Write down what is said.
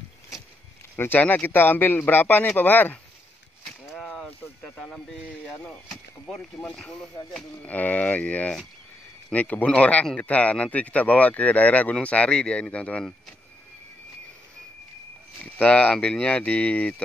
Rencana kita ambil berapa nih Pak Bahar? Ya, untuk kita tanam di kebun cuma 10 saja dulu. Oh iya. Ini kebun orang kita, nanti kita bawa ke daerah Gunung Sari dia ini teman-teman. Kita ambilnya di